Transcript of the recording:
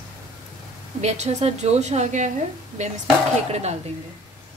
अभी अच्छा सा जोश आ गया है। अभी हम इसमें खेकड़े डाल देंगे।